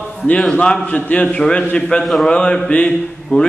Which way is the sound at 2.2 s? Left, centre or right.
Centre.